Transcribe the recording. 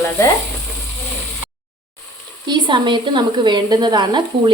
ഈ സമയത്ത് നമുക്ക് വേണ്ടുന്നതാണ് പുളി.